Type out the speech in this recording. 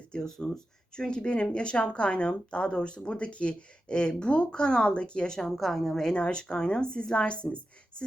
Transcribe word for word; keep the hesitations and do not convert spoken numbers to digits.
Diyorsunuz. Çünkü benim yaşam kaynağım, daha doğrusu buradaki e, bu kanaldaki yaşam kaynağım ve enerji kaynağım sizlersiniz. Siz